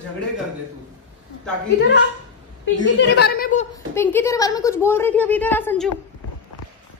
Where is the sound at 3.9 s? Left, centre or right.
Centre.